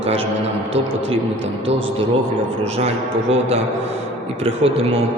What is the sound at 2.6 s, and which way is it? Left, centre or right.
Speech, right.